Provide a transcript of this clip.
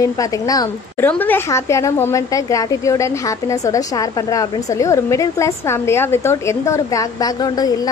பார்த்தீங்கன்னா ரொம்பவே ஹாப்பியான மொமெண்ட்டை கிராட்டிடியூட் அண்ட் ஹாப்பினஸோட ஷேர் பண்ணுறேன் அப்படின்னு சொல்லி ஒரு மிடில் கிளாஸ் ஃபேமிலியாக வித்தவுட் எந்த ஒரு பேக்ரவுண்டும்.